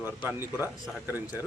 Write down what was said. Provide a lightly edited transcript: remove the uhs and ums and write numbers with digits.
వరకు అన్ని కూడా సహకరించారు.